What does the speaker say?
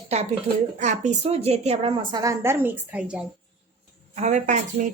આપીશું, જેથી આપણા મસાલા અંદર મિક્સ થઈ જાય. હવે 5 મિનિટ.